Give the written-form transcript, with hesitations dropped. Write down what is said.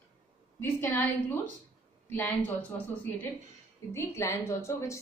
This canal includes glands also, associated with the glands also, which